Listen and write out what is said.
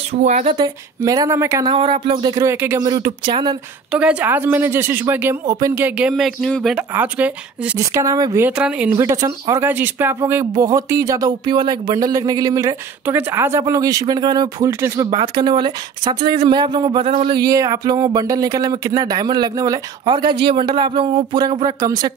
स्वागत है। मेरा नाम है कान्हा और आप लोग देख रहे हो एक gamer YouTube channel. तो गाइज आज मैंने जैसे सुबह गेम ओपन किया, गेम में एक न्यू इवेंट आ चुके हैं जिसका नाम है वेटरन इनविटेशन। और गाइज इस पे आप लोग एक बहुत ही ज़्यादा ओपी वाला एक बंडल देखने के लिए मिल रहा है। तो गाइज आज आप लोग इस इवेंट के बारे में फुल डिटेल्स में बात करने वाले। साथ ही साथ मैं आप लोगों को बताने वाला हूँ ये आप लोगों को बंडल निकलने में कितना डायमंड लगने वाला है। और गाइज ये बंडल आप लोगों को पूरा का पूरा कम से